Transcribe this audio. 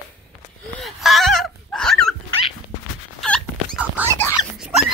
Oh my gosh!